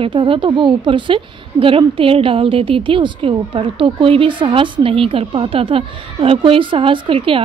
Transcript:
करता था तो वो ऊपर से गरम तेल डाल देती थी उसके ऊपर, तो कोई भी साहस नहीं कर पाता था। अगर कोई साहस करके।